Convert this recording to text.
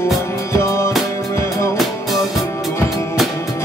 अनजाने में हम पर तू।